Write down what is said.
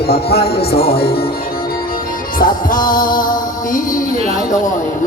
บาดพายซอย ศรัทธามีหลายร้อย